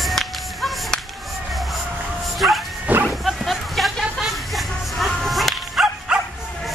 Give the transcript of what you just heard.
Up, up, ciao, ciao, ciao.